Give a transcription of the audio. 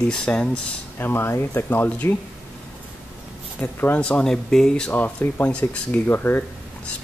SenseMI technology. It runs on a base of 3.6 GHz.